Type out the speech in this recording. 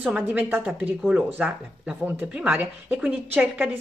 Insomma, è diventata pericolosa la fonte primaria e quindi cerca di